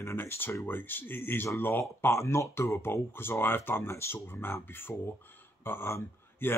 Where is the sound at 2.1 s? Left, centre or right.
Left.